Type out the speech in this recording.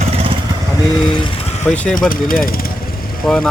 आणि पैसे भरलेले आहे, पण.